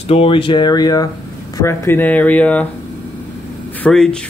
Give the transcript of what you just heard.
Storage area, prepping area, fridge,